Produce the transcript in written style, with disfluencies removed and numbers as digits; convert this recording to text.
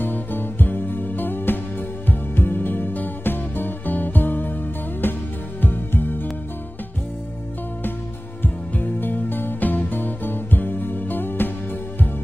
(no speech)